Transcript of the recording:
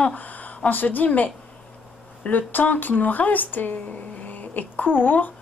On se dit, mais le temps qui nous reste est court.